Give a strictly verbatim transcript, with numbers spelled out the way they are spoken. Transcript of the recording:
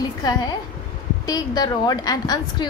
लिखा है, take the rod and unscrew.